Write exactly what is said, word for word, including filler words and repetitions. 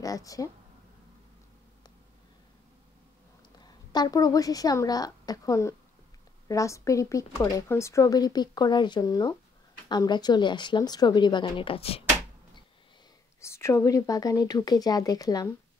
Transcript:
আছে। তারপর অবশেষে আমরা এখন রাসবেরি পিক করে এখন স্ট্রবেরি পিক করার জন্য আমরা চলে আসলাম স্ট্রবেরি বাগানের কাছে। স্ট্রবেরি বাগানে ঢুকে যা দেখলাম।